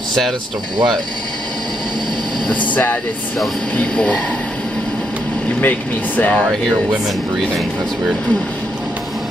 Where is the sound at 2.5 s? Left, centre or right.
Left.